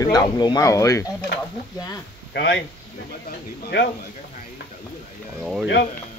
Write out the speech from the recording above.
Chuyển động luôn má ơi. Em phải bỏ quốc gia. Rồi. Vô. Trời ơi. Vô.